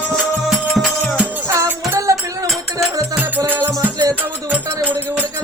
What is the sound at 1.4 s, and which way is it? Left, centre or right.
Music, right.